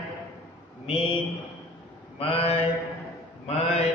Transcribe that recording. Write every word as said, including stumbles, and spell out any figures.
Me, my, mine.